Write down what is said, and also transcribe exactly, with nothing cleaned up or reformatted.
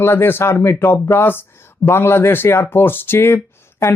Bangladesh Army top brass, Bangladesh Air Force chief.